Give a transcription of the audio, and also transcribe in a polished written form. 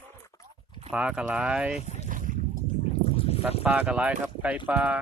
ปลากระไร สัตว์ป่ากระไรครับไก่ป่า